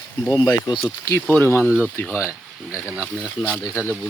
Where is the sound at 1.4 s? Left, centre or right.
Left.